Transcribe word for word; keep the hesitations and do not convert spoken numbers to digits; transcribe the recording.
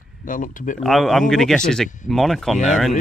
That looked a bit. I, I'm oh, going to guess there's a monarch on yeah, there, isn't